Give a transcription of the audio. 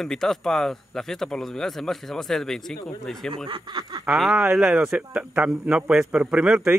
Invitados para la fiesta por los migrantes, más que se va a hacer el 25 de diciembre. Ah, es la de los... No, pues, pero primero te dije.